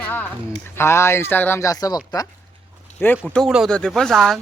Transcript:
हा इंस्टाग्राम जास्त बघता. ए, कुठं उडवतो ते पण सांग.